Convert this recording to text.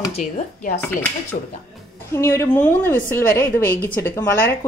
ചെയ്ത് ഗ്യാസിലേക്ക് വെച്ച് കൊടുക്കാം. ഇനി ഒരു 3 വിസിൽ വരെ ഇത് വേവിച്ചെടുക്കും. വളരെ